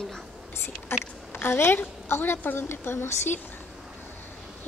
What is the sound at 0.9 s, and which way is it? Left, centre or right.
A woman's voice, left.